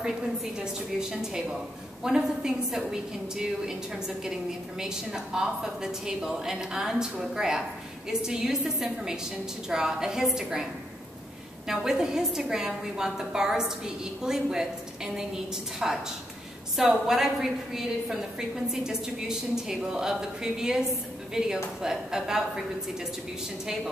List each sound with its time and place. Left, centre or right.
0.7 s a woman's voice: centre
15.8 s a woman's voice: centre
17.0 s a woman's voice: centre